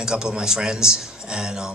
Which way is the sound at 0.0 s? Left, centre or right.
Centre.